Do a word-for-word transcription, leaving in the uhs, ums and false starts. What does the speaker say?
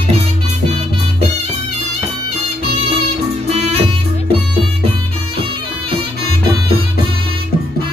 (no speech)